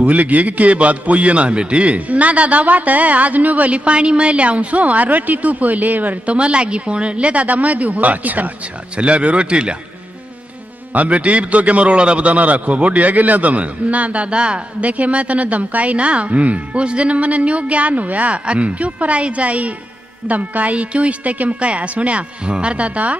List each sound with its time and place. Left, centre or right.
0.0 s a man's voice: right
10.9 s a man's voice: right